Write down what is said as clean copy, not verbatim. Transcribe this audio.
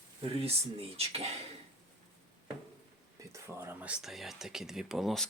Ріснички. Під фарами стоять такі дві полоски.